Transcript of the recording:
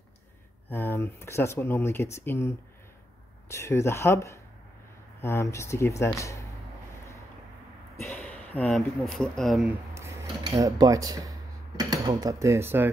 because that's what normally gets in to the hub, just to give that a bit more bite to hold up there. So.